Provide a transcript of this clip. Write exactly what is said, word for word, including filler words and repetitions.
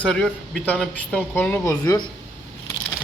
Sarıyor. Bir tane piston kolunu bozuyor.